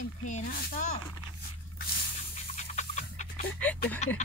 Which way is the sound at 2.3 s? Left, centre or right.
Centre.